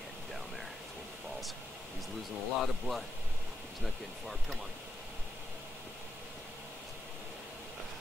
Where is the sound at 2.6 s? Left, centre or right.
Centre.